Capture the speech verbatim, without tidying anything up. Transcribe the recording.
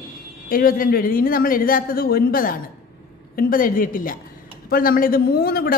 എഴുപത്തിരണ്ട് എഴുതി. ഇനി നമ്മൾ എഴുതാത്തത് ഒൻപതാണ്. ഒൻപത് എഴുതിയിട്ടില്ല. അപ്പോൾ നമ്മളിത് മൂന്ന് കൂടെ.